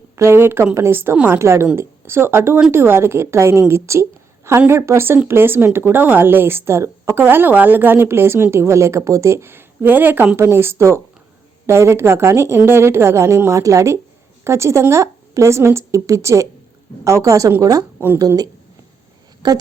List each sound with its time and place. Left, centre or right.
0.2 s a woman's voice: right
1.1 s a woman's voice: centre
1.4 s a woman's voice: right
7.3 s a woman's voice: right
10.3 s a woman's voice: right
19.4 s a woman's voice: right